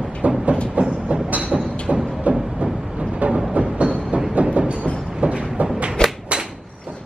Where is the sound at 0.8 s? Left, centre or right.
Right.